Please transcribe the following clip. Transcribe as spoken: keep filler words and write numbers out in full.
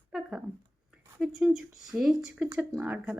Bakalım. Üçüncü kişi çıkacak mı arkadaşlar?